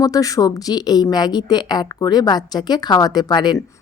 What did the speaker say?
মতো সবজি এই ম্যাগিতে অ্যাড করে বাচ্চাকে খাওয়াতে পারেন।